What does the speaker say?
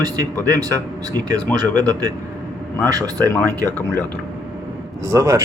Подивимося, скільки зможе видати наш ось цей маленький акумулятор. Завершив.